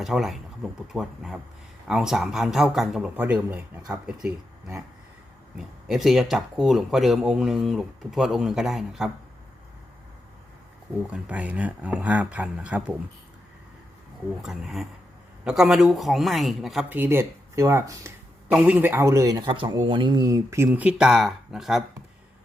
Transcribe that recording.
เท่าไหร่นะครับหลวงปู่ทวดนะครับ เอา3,000เท่ากันกับหลวงพ่อเดิมเลยนะครับ FC นะ เนี่ย FC จะจับคู่หลวงพ่อเดิมองค์หนึ่งหลวงปู่ทวดองค์หนึ่งก็ได้นะครับ คู่กันไปนะเอา5,000นะครับผม คู่กันนะฮะ แล้วก็มาดูของใหม่นะครับ ทีเด็ดที่ว่า ต้องวิ่งไปเอาเลยนะครับสององค์วันนี้มีพิมพ์ขี้ตานะครับ